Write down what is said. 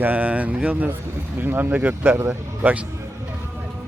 Yıldız bilmem ne göklerde. Bak.